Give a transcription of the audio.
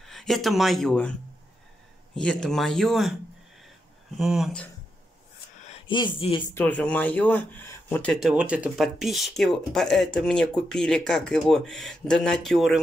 Это мое. Это мое. Вот. И здесь тоже мое. Вот это подписчики, это мне купили, как его, донатеры.